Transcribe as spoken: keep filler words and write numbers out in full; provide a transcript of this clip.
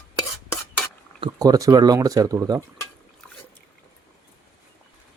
കുറച്ച് വെള്ളവും കൂടെ ചേർത്ത് കൊടുക്കാം.